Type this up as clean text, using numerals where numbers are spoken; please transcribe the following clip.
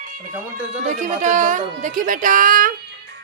মানে কেমন টেস্ট জানো? দেখি বেটা, দেখি বেটা।